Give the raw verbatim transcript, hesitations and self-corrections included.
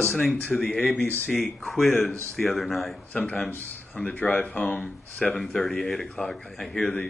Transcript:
Listening to the A B C quiz the other night, sometimes on the drive home, seven thirty, eight o'clock, I hear the